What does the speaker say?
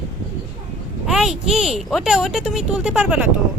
এই কি, ওটা ওটা তুমি তুলতে পারবে না তো।